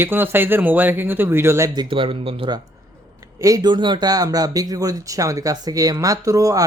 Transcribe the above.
যে কোনো সাইজের মোবাইল কিন্তু ভিডিও লাইভ দেখতে পারবেন বন্ধুরা। এই ড্রোন ক্যামেরাটা আমরা বিক্রি করে দিচ্ছি আমাদের কাছ থেকে মাত্র।